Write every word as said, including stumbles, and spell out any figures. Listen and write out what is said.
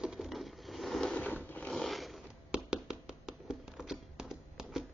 (no speech)